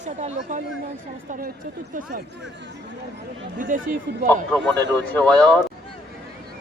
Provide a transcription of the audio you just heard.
সেটা লোকাল উন্নয়ন সংস্থার হয়ে চতুর্থ শট, বিদেশি ফুটবলার। আক্রমণে রয়েছে অয়ন।